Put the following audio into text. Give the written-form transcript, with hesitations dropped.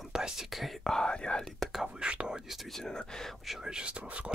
Фантастикой, а реалии таковы, что действительно у человечества в скором